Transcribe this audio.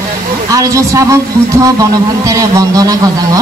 Arjo Srabok Buddho Bonobhantere bondona gojangor.